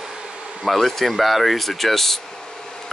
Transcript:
My lithium batteries are just